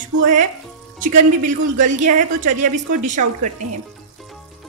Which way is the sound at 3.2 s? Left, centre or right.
Right.